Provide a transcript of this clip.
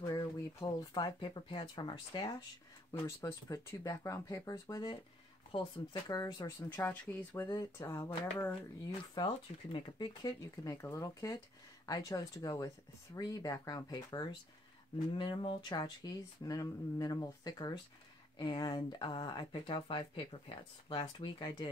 Where we pulled 5 paper pads from our stash. We were supposed to put 2 background papers with it, pull some thickers or some tchotchkes with it, whatever you felt. You could make a big kit, you could make a little kit. I chose to go with 3 background papers, minimal tchotchkes, minimal thickers, and I picked out 5 paper pads. Last week I did